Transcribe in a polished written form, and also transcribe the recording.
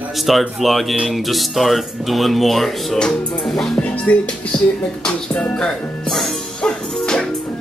Start vlogging, just start doing more. So. Still kicking shit, make a bitch go crazy.